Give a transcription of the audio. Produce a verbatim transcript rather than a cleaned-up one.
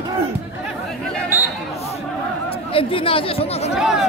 Antenna.